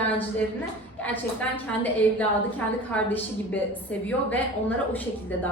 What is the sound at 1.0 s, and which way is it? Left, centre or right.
A woman's voice, centre.